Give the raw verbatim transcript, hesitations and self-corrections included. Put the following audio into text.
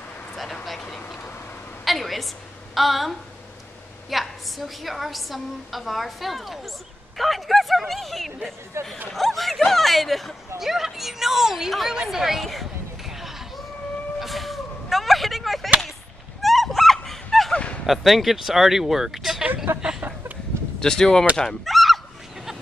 Because I don't like hitting people. Anyways, um, yeah, so here are some of our failed attempts. God, you guys are mean! Oh my god! You, you know, you oh, ruined sorry. it. God. Okay. No more hitting my face! No! No! I think it's already worked. Just do it one more time. No!